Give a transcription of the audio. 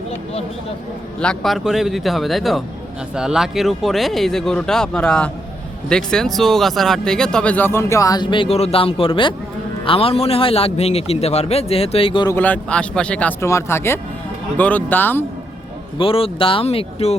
লাখ পার করে দিতে হবে, তাই তো? আচ্ছা, লাখের উপরে এই যে গরুটা আপনারা দেখছেন চৌগাছার হাট থেকে। তবে যখন কেউ আসবে এই গরুর দাম করবে, আমার মনে হয় লাখ ভেঙে কিনতে পারবে, যেহেতু এই গরুগুলার আশপাশে কাস্টমার থাকে। গরুর দাম একটু।